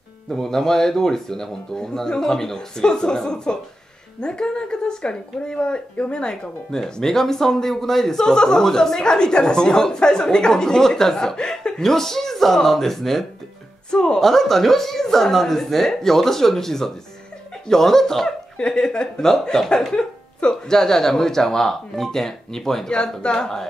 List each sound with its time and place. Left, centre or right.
0.3 s speech: centre
13.8 s speech: centre
14.2 s speech: centre